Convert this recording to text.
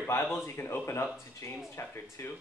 Your Bibles, you can open up to James chapter 2.